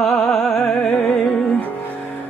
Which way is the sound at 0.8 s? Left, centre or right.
Left.